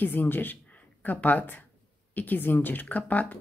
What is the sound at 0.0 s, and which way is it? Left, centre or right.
A woman's voice, left.